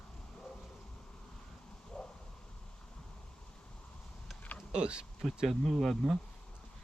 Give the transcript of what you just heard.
Ось потягнула, ну.